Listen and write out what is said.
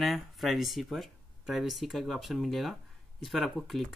Privacy पर, privacy का एक ऑप्शन मिलेगा, इस पर आपको क्लिक।